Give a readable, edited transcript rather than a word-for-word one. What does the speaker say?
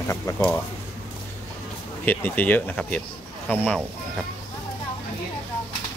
ครับแล้วก็ เห็ดนี่จะเยอะนะครับเห็ดข้าวเม่านะครับ